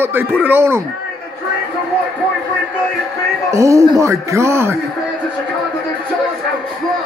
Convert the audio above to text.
They put it on him. Oh my God.